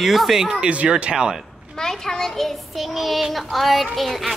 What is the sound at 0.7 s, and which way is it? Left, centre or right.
Speech, right.